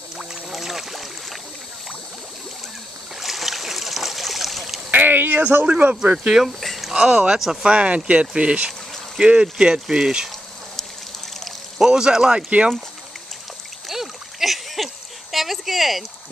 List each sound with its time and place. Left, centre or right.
0.2 s boat: centre
3.2 s boat: centre
4.9 s a sound: right
5.7 s speech: right
6.4 s a sound: centre
6.9 s speech: centre
7.6 s speech: right
11.8 s speech: centre
12.4 s speech: right
13.8 s splash: centre
15.3 s speech: centre